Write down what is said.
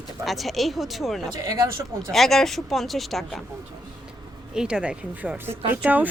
আচ্ছা, এই হচ্ছে ওড়না। 1150। 1150 টাকা। এইটা দেখেন শর্টস, এটাও।